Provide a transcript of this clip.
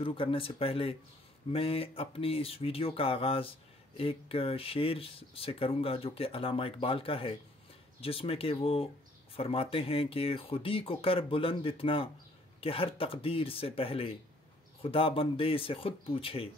शुरू करने से पहले मैं अपनी इस वीडियो का आगाज़ एक शेर से करूंगा जो कि अल्लामा इकबाल का है, जिसमें कि वो फरमाते हैं कि खुदी को कर बुलंद इतना कि हर तकदीर से पहले खुदा बंदे से खुद पूछे।